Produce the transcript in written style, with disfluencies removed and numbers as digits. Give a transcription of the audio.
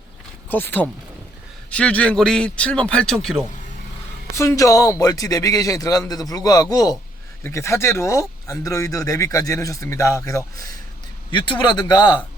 커스텀 실주행거리 78,000km, 순정 멀티 내비게이션이 들어갔는데도 불구하고 이렇게 사제로 안드로이드 내비까지 해놓으셨습니다. 그래서 유튜브라든가